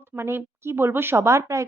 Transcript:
মানে কি বলবো, সবার প্রায়।